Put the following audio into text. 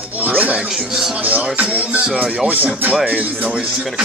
Real anxious. You know, it's you always want to play, and you know, it's been a